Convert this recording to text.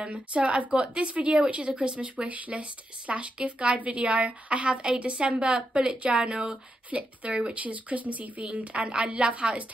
So I've got this video, which is a Christmas wish list slash gift guide video. I have a December bullet journal flip through, which is Christmassy themed, and I love how it's